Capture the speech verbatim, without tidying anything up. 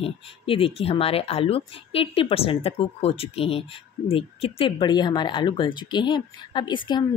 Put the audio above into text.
ये देखिए हमारे आलू अस्सी परसेंट तक कुक हो चुके हैं। देख कितने बढ़िया हमारे आलू गल चुके हैं। अब इसके हम।